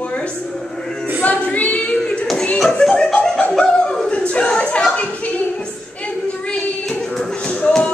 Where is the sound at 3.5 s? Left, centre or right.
Centre.